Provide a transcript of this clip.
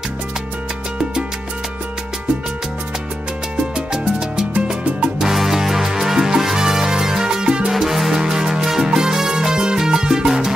(no speech)